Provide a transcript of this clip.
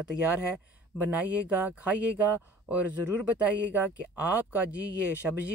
तैयार है। बनाइएगा, खाइएगा और ज़रूर बताइएगा कि आपका जी ये सब्जी।